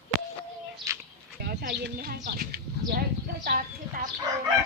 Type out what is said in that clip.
เดี๋ยวเอาชาเย็นไปให้ก่อน เดี๋ยวให้ตาโปร